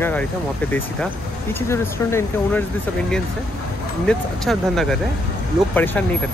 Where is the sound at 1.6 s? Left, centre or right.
Centre.